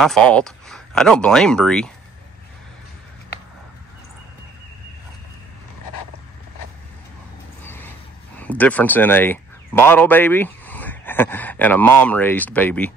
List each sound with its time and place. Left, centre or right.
0.0 s speech: centre
7.6 s vehicle: centre
8.4 s speech: centre